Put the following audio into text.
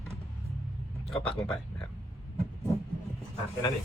ก็ปักลงไปนะครับ แค่นั้นเอง